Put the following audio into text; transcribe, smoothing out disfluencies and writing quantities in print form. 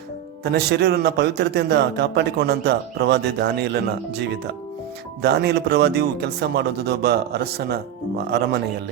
ತನ್ನ ಶರೀರವನ್ನು ಪವಿತ್ರತೆಯಿಂದ ಕಾಪಾಡಿಕೊಂಡಂತ ಪ್ರವಾದಿ ದಾನಿಯೇಲನ ಜೀವಿತ. ದಾನಿಯೇಲ ಪ್ರವಾದಿಯು ಕೆಲಸ ಮಾಡುವಂಥದ್ದು ಒಬ್ಬ ಅರಸನ ಅರಮನೆಯಲ್ಲಿ.